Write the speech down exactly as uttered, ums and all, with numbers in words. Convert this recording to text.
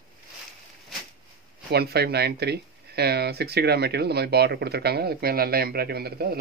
One five nine three sixty gram material. இந்த மாதிரி border கொடுத்துருக்காங்க. அதுக்கு மேலே நல்லா எம்ப்ராய்டரி வந்துடுது. அதில்.